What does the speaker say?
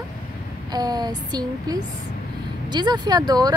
É simples, desafiadora.